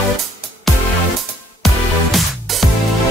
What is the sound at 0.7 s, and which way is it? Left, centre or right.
Music, centre.